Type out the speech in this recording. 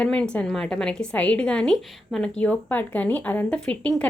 Measurements అనమాట. మనకి side కానీ మనకి యోక్ పార్ట్ కానీ అదంతా ఫిట్టింగ్.